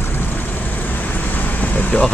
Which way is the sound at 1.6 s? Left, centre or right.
Left.